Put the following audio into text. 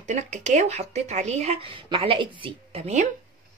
حطينا الكاكاو وحطيت عليها معلقه زيت، تمام.